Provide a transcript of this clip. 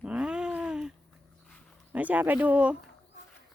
ว้า ไม่ใช่ไปดู